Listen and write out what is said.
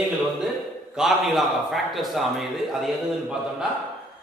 வந்து காரணிகளாக, ஃபேக்டர்ஸாக அமையுது. அது எதுன்னு பார்த்தோம்னா